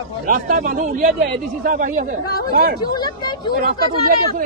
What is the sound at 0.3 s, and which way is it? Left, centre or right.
Speech, right.